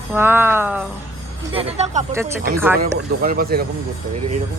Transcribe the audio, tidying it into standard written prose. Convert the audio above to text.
Wow, এটা হচ্ছে একটা খাট। দোকানের পাশে এরকমই করতে হবে, এরকম।